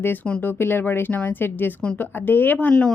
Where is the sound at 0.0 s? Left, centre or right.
Left.